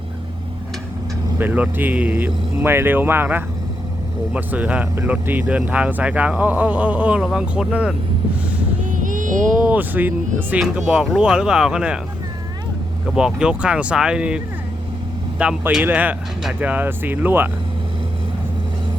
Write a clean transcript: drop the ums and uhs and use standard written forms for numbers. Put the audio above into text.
เป็นรถที่ไม่เร็วมากนะ โอ้มัตสึฮะ เป็นรถที่เดินทางสายกลางโอ้โอ้โอ้โอ้ระวังคนนั่น โอ้ซีลกระบอกรั่วหรือเปล่าคะเนี่ย กระบอกยกข้างซ้ายนี่ ดำปีเลยฮะ น่าจะซีลรั่ว